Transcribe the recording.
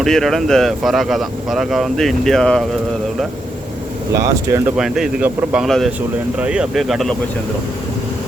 முடிகிற இடம் இந்த ஃபராக்கா தான். ஃபராக்கா வந்து இந்தியாவோட last end point. இதுக்கப்புறம் பங்களாதேஷ் உள்ள என்ட்ராகி அப்படியே கடலில் போய் சேர்ந்துடும்.